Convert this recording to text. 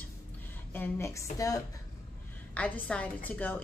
And next up, I decided to go